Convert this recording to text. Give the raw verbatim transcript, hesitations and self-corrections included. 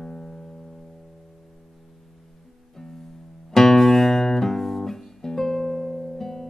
(no speech)